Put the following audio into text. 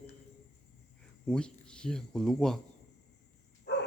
อุ้ยเฮียขนลุกว่ะ